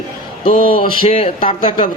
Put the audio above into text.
তো সে তার তো একটা